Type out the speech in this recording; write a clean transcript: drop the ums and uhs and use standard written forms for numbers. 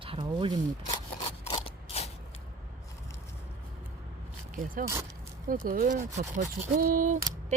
잘 어울립니다. 이렇게 해서 흙을 덮어주고.